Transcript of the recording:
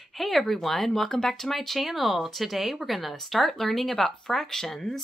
Hey everyone, welcome back to my channel. Today we're going to start learning about fractions.